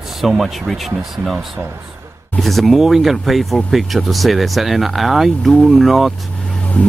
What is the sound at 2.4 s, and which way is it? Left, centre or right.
Speech, centre.